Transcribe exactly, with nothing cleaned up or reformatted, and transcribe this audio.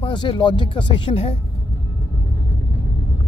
पास ये लॉजिक का सेशन है।